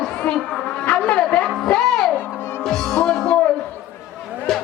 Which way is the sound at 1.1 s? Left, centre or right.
Left.